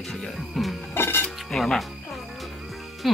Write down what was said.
สุดยอด อร่อยมาก